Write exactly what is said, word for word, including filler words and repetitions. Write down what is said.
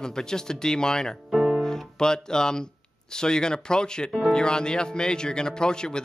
But just a D minor. But um, so you're gonna approach it, you're on the F major, you're gonna approach it with